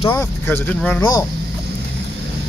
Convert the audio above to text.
Off because it didn't run at all.